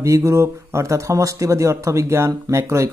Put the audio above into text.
B group অৰ্থাৎ সমষ্টিবাদী অৰ্থবিজ্ঞান, মেক্ৰ।